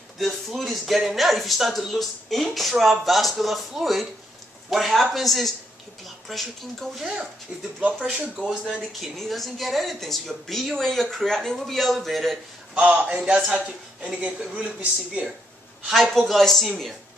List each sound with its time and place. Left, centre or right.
0.2 s speech: centre
7.8 s speech: right
9.0 s speech: centre
12.7 s a man's voice: centre
15.9 s speech: centre